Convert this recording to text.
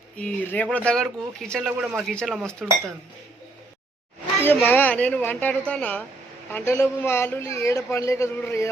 ఈ రేకుల దగడుకు కిచెన్లో కూడా మా కిచెన్లో మస్తు ఉడుకుతుంది. ఇక మామ నేను వంట అడుగుతానా అంటలోపు మా అల్లులు ఏడ పని లేక చూడరు.